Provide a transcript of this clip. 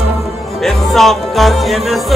انصاف کر انصاف۔